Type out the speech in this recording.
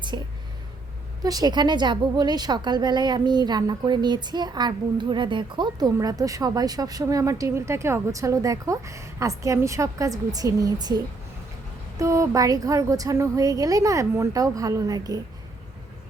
তো সেখানে যাব বলে সকালবেলায় আমি রান্না করে নিয়েছি। আর বন্ধুরা দেখো, তোমরা তো সবাই সবসময় আমার টেবিলটাকে অগোছালো দেখো, আজকে আমি সব কাজ গুছিয়ে নিয়েছি। তো বাড়িঘর গোছানো হয়ে গেলে না মনটাও ভালো লাগে।